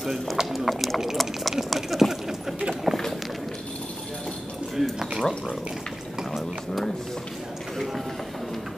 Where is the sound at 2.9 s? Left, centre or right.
Centre.